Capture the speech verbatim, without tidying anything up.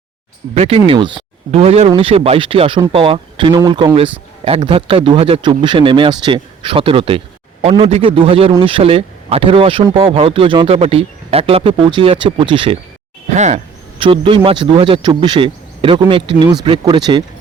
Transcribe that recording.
Breaking news, দু হাজার উনিশে বাইশটি আসন পাওয়া তৃণমূল কংগ্রেস এক ধাক্কায় দু হাজার চব্বিশে নেমে আসছে সতেরোতে। অন্যদিকে দু হাজার উনিশ সালে আঠেরো আসন পাওয়া ভারতীয় জনতা পার্টি এক লাফে পৌঁছে যাচ্ছে পঁচিশে। হ্যাঁ, চোদ্দোই মার্চ দু হাজার চব্বিশে এরকমই একটি নিউজ ব্রেক করেছে।